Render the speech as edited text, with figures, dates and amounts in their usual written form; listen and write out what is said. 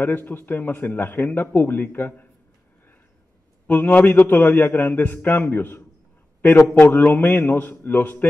Estos temas en la agenda pública, pues no ha habido todavía grandes cambios, pero por lo menos los